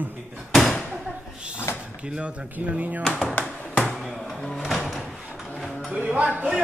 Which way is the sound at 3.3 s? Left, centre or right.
Left.